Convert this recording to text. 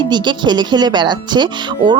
দিকে খেলে খেলে বেড়াচ্ছে। ওর।